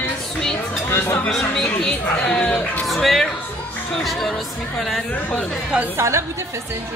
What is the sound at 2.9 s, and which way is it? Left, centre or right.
Speech, centre.